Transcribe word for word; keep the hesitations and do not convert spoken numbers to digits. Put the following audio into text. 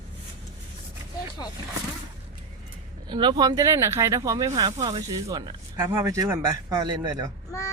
ไม่ใช่ค่ะ แล้วพร้อมจะเล่นกับใครถ้าพร้อมไม่พาพ่อไปซื้อก่อนอ่ะ พาพ่อไปซื้อก่อนไปพ่อเล่นด้วยเดี๋ยว ไม่